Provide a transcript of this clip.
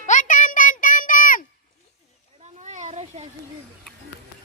ও টান দেন, টান দেন।